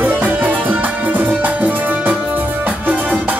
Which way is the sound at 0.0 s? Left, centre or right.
Right.